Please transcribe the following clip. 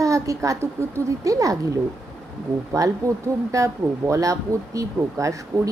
তাহাকে কাতুকুতু দিতে লাগিল। গোপাল প্রথমটা প্রবল আপত্তি প্রকাশ।